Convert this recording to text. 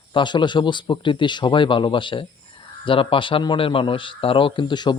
তো আসলে সবুজ প্রকৃতি সবাই ভালোবাসে, যারা পাষাণ মনের মানুষ তারাও কিন্তু সবুজ।